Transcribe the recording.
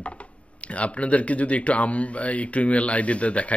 আপনাদেরকে যদি একটু ইমেল আইডিতে দেখাই।